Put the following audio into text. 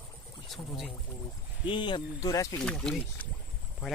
Song tong ji. I dura speaking.